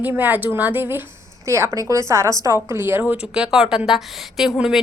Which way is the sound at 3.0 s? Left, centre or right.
Centre.